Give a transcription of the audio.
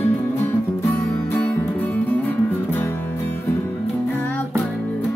I wonder.